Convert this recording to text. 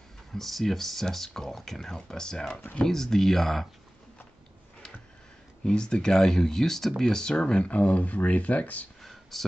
Let's see if Seskal can help us out. He's the guy who used to be a servant of Wraithx. So